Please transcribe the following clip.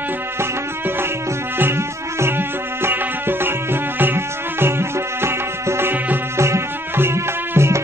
(no speech)